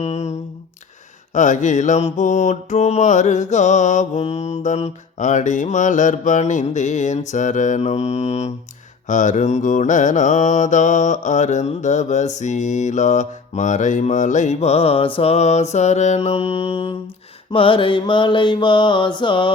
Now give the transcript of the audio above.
அகிலம் போற்றும் அருகாவுந்தன் அடிமலர் பணிந்தேன் சரணம். அருங்குணநாதா அருந்தவசீலா மறைமலை வாசா சரணம். மறைமலை வாசா.